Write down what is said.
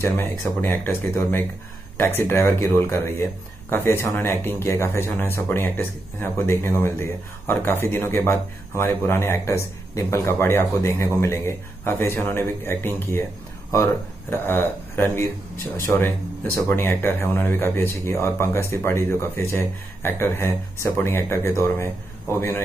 में एक supporting actors के तौर में एक टैक्सी ड्राइवर की रोल कर रही है। काफ़ी अच्छा उन्होंने एक्टिंग किया है, काफ़ी अच्छा उन्होंने सपोर्टिंग एक्टर्स आपको देखने को मिलती है। और काफ़ी दिनों के बाद हमारे पुराने एक्टर्स डिम्पल कपाड़िया आपको देखने को मिलेंगे। काफ़ी अच्छा उन्होंने भी एक्टिंग की है। और रणवीर शौर्य जो सपोर्टिंग एक्टर है उन्होंने भी काफ़ी अच्छी की। और पंकज त्रिपाठी जो काफ़ी अच्छे एक्टर हैं सपोर्टिंग एक्टर के तौर में, वो भी उन्होंने।